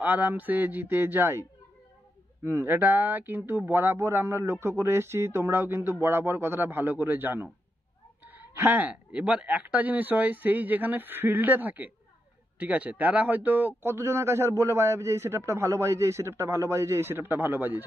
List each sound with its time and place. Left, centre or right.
0.0 s speech: right
2.4 s speech: right